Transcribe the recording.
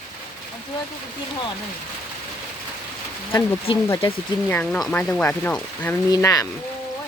มันช่วยกูก็กินห่อหนึ่ง คันบ่กินพอจะสิกินหยังเนาะหมายถึงว่าพี่น้องให้มันมีน้ำ โอ้